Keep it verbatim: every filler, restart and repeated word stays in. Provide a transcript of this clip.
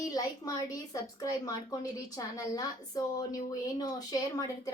Like ಮಾಡಿ, subscribe ಮಾಡ್ಕೊಂಡಿರಿ ಚಾನಲ್ನ. So ನೀವು ಏನು ಶೇರ್ ಮಾಡಿರ್ತೀರ.